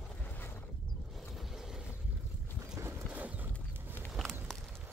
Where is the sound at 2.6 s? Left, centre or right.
Centre.